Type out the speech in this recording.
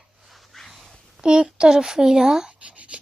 Büyük tarafıyla.